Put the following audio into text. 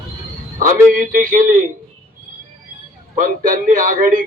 आम्ही युती केली, पण त्यांनी आघाडी.